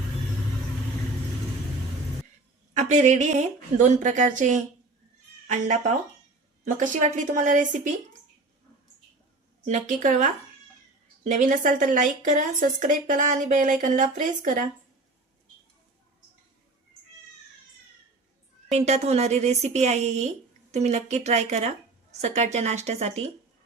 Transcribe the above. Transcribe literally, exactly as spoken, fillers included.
आपले रेडी आहे दोन प्रकारचे अंडा पाव. मग कशी वाटली तुम्हाला रेसिपी नक्की कळवा. नवीन असाल तर लाईक करा, सबस्क्राईब करा आणि बेल आयकॉनला प्रेस करा. मिनिटात होणारी रेसिपी आहे ही, तुम्ही नक्की ट्राय करा सकाळच्या नाश्त्यासाठी.